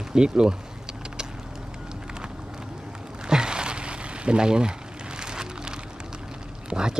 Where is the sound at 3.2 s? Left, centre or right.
Centre.